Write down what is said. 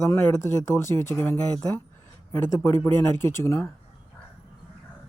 எடுத்து தோல் சீவி வச்சுக்க வெங்காயத்தை எடுத்து பொடி பொடியாக நறுக்கி வச்சுக்கணும்.